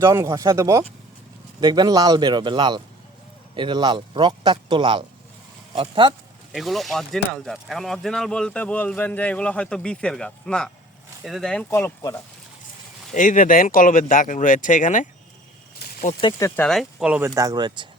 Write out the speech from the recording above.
যখন ঘষা দেবো দেখবেন লাল বেরোবে, লাল, এই যে লাল, রক্তাক্ত লাল, অর্থাৎ এগুলো অরিজিনাল জাত। এখন অরিজিনাল বলতে বলবেন যে এগুলো হয়তো বীজের গাছ, না, এই যে দেখেন কলপ করা, এই যে দেখেন কলবের দাগ রয়েছে এখানে, প্রত্যেকটা চারায় কলবের দাগ রয়েছে।